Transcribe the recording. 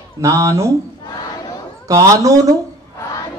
ನಾನು ಕಾನೂನು.